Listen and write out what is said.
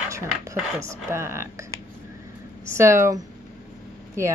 I'm trying to put this back. So, yeah.